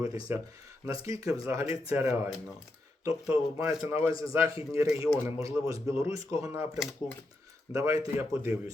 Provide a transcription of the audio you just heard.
Дивитися, наскільки взагалі це реально. Тобто мається на увазі західні регіони, можливо, з білоруського напрямку. Давайте я подивлюсь.